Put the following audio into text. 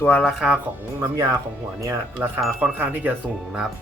ตัวราคาของน้ำยาของหัวเนี่ยราคาค่อนข้างที่จะสูงนะครับ